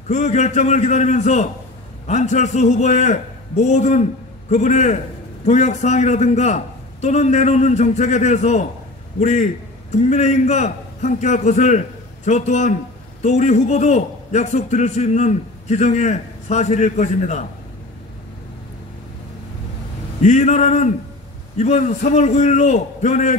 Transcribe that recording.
그 결정을 기다리면서 안철수 후보의 모든 그분의 공약사항이라든가 또는 내놓는 정책에 대해서 우리 국민의힘과 함께할 것을 저 또한 또 우리 후보도 약속드릴 수 있는 기정의 사실일 것입니다. 이 나라는 이번 3월 9일로 변해.